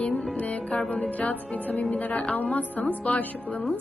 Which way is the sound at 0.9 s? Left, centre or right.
Left.